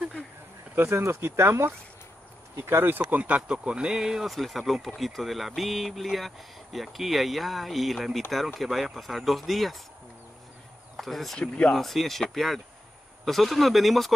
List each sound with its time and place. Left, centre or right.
0.7 s speech: right; by 9.8 s centre
11.0 s speech: centre
11.3 s speech: centre
11.7 s speech: centre